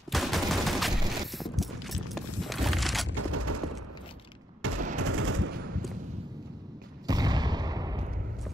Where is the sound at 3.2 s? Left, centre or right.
Right.